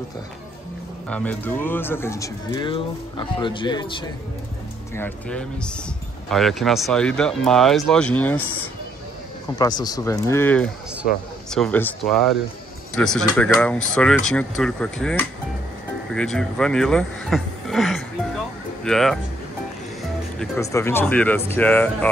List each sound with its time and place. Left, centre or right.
1.0 s speech: centre
4.9 s speech: centre
9.6 s speech: centre
20.3 s speech: centre